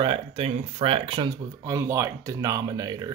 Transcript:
Subtracting fractions with unlike denominators.